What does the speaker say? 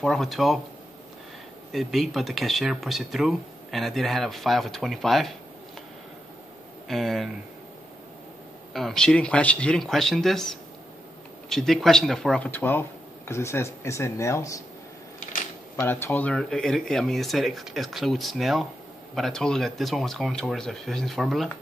4 off of 12, it beat, but the cashier pushed it through, and I did have a 5 of 25. And she didn't question this. She did question the 4 off of 12 because it said nails, but I told her, I mean, it said it excludes nail, but I told her that this one was going towards the Physicians Formula.